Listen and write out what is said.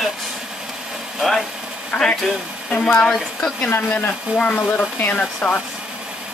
All right. Stay tuned. And while it's cooking, I'm going to warm a little can of sauce.